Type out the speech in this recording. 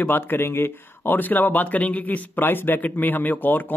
बात करेंगे और उसके अलावा बात करेंगे कि इस प्राइस ब्रैकेट में हमें और कौन।